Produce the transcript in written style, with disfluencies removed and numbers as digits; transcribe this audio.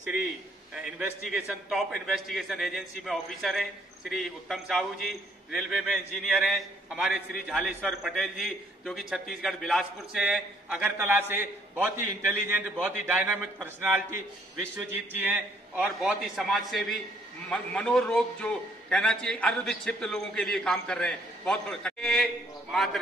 Shri investigation top investigation agency में officer हैं श्री उत्तम साहू जी, रेलवे में इंजीनियर हैं हमारे श्री झालेश्वर पटेल जी, जो कि छत्तीसगढ़ बिलासपुर से हैं, अगरतला से, बहुत ही इंटेलिजेंट, बहुत ही डायनामिक पर्सनालिटी विश्वजीत जी हैं और बहुत ही समाज सेवी, मनोरोग जो कहना चाहिए अर्धविक्षिप्त लोगों के लिए काम कर रहे हैं। बहुत मात्र।